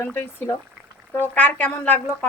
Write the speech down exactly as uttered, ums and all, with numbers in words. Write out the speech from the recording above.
পর্যন্তই ছিল। তো কার কেমন লাগলো?